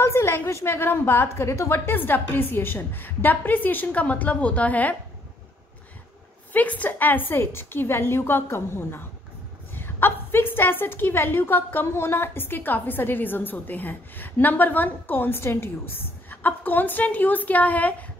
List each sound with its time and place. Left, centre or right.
0.0 s a sound: left
0.5 s a woman's voice: left
6.5 s a woman's voice: left